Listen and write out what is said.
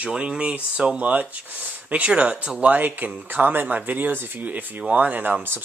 Joining me so much. Make sure to like and comment my videos if you want, and subscribe.